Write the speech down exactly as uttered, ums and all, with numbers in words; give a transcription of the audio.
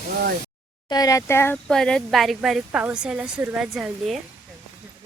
तर आता परत बारीक बारीक पावसाला सुरुवात झाली आहे.